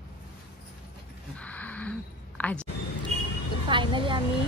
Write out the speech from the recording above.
आज तर फायनली आम्ही.